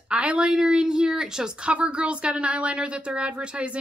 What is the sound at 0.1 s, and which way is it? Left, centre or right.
A woman's voice, right.